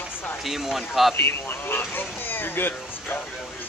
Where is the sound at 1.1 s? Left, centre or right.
Left.